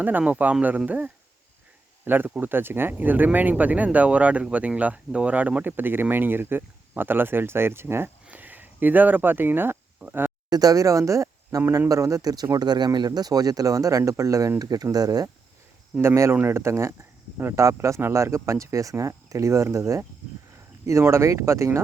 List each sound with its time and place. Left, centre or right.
0.0 s speech: right
8.3 s speech: right
10.5 s speech: right
14.6 s speech: right
16.0 s speech: right
16.3 s speech: right
16.6 s speech: right